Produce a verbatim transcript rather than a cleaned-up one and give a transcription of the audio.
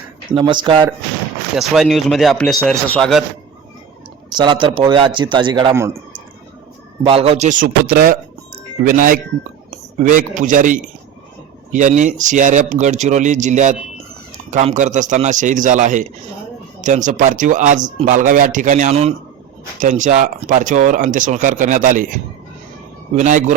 नमस्कार, S Y न्यूजमध्ये आपले सहर्ष स्वागत. चला तर पाहूया आजची ताजी घडामोड. बालगावचे सुपुत्र विनायक वेग पुजारी यांनी C R F Gadchiroli जिल्ह्यात काम करत असताना शहीद झाला आहे. त्यांचं पार्थिव आज बालगाव या ठिकाणी आणून त्यांच्या पार्थिवावर अंत्यसंस्कार करण्यात आले. विनायक गुरव.